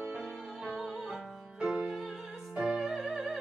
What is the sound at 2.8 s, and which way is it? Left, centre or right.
Music, centre.